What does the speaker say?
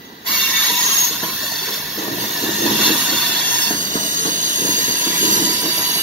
(no speech)